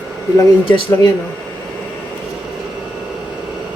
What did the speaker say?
Ilang inches lang yan, oh.